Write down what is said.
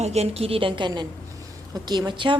Bahagian kiri dan kanan. Okey, macam